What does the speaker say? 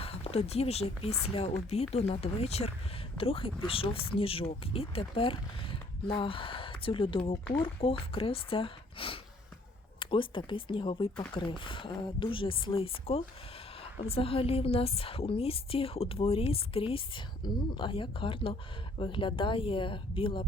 Тоді вже після обіду надвечір трохи пішов сніжок. І тепер на цю льодову корку вкрився ось такий сніговий покрив. Дуже слизько взагалі в нас у місті, у дворі скрізь. Ну, а як гарно виглядає біла.